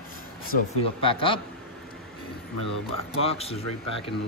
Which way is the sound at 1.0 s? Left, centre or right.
Centre.